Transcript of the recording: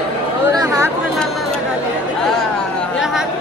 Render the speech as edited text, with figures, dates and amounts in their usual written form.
पूरा हाथ में लाल लाल लगा लिया। यह हाथ।